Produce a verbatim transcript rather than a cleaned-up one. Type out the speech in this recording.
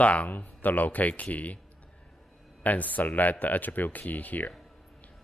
Down the locate key and select the attribute key here.